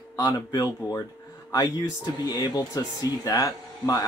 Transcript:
On a billboard. I used to be able to see that. My